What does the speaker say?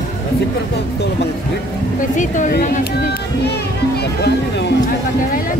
Sí, pero todo lo van a subir. Pues sí, todo lo van a subir. Para que bailan.